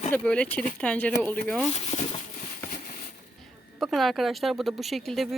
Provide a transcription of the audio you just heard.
Bu da böyle çelik tencere oluyor. Bakın arkadaşlar, bu da bu şekilde.